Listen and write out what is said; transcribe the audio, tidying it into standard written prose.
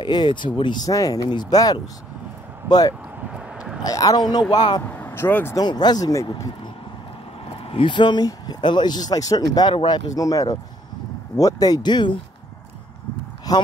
Ear to what he's saying in these battles. But I don't know why drugs don't resonate with people. You feel me? It's just like certain battle rappers, no matter what they do, how